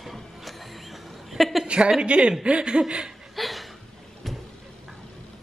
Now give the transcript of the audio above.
Try it again.